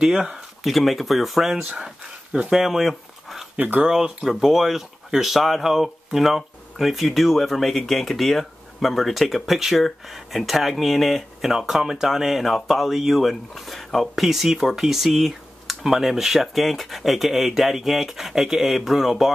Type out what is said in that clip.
You can make it for your friends, your family, your girls, your boys, your side hoe, you know. And if you do ever make a Gankadilla, remember to take a picture and tag me in it, and I'll comment on it, and I'll follow you, and I'll PC for PC. My name is Chef Gank, aka Daddy Gank, aka Bruno Bar.